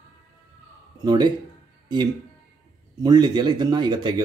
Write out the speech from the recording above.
ನೋಡಿ, ಈ ಮುಳ್ಳಿದೆಯಲ್ಲ, ಇದನ್ನು ಈಗ ತೆಗೆಯೋದು.